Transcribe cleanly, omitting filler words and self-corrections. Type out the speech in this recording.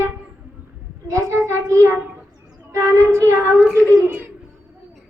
देशासाठी प्राणांची आहुती दिली.